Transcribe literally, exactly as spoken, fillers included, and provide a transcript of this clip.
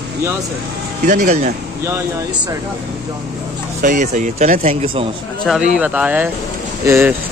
यहाँ से किधर निकल जाए? यहाँ यहाँ इस साइड। सही है सही है, चलें, thank you so much. अच्छा अभी बताया है।